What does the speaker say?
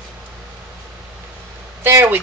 There we